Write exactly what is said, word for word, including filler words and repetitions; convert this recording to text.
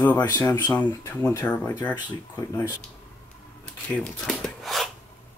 By Samsung, one terabyte. They're actually quite nice. The cable tie.